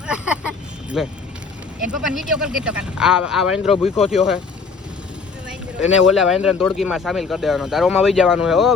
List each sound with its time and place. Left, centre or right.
0.1 s vehicle: centre
1.8 s speech: centre
3.8 s speech: left
4.1 s speech: centre
6.1 s speech: centre